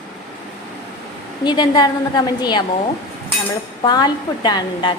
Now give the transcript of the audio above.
ഇനി ഇതെന്താണെന്നൊന്ന് കമൻറ്റ് ചെയ്യാമോ? നമ്മൾ പാൽപ്പുട്ടാണ് ഉണ്ടാക്കുന്നത്.